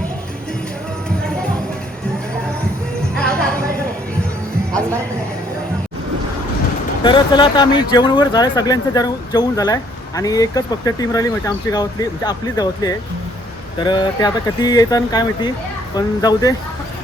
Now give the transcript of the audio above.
तर चला, आता आम्ही जेवण वगैरे झालं, सगळ्यांचं जेवण झालं आहे आणि एकच फक्त टीम राहिली, म्हणजे आमच्या गावातली, म्हणजे आपलीच गावातली आहे. तर ते आता कधी येतात काय माहिती, पण जाऊ दे.